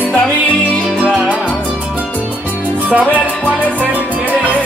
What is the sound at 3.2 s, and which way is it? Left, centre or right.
Music, right.